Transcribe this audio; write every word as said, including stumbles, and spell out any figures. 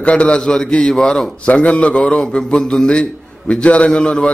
కర్కాటక రాశి వారికి ఈ వారం సంఘంలో గౌరవం పెంపొందుతుంది. విద్యారంగంలోని వారికి.